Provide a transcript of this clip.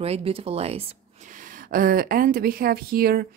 Great, beautiful lace. And we have here